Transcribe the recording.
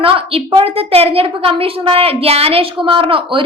ഇപ്പോഴത്തെ തെരഞ്ഞെടുപ്പ് കമ്മീഷണറായ ഗ്യാനേഷ് കുമാറിനോ ഒരു